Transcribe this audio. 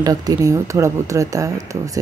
रखती नहीं हूँ, थोड़ा बहुत रहता है तो उसे।